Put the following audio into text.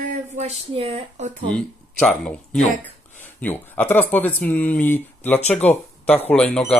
Właśnie o tą. Czarną. New. Tak. New. A teraz powiedz mi, dlaczego ta hulajnoga